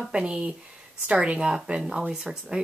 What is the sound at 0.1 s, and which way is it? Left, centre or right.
A woman's voice, centre.